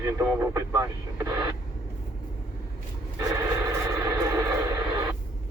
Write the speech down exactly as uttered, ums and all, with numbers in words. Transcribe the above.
Tydzień temu było piętnaście.